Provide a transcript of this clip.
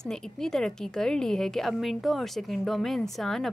ने इतनी तरक्की कर ली है कि अब मिनटों और सेकंडों में इंसान।